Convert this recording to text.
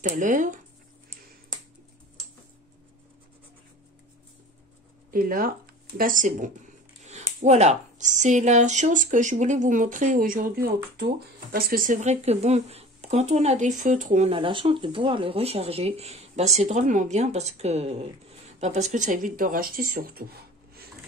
À l'heure. Et là, bah c'est bon. Voilà, c'est la chose que je voulais vous montrer aujourd'hui en tuto, parce que c'est vrai que bon, quand on a des feutres où on a la chance de pouvoir les recharger, bah c'est drôlement bien parce que ça évite de racheter surtout.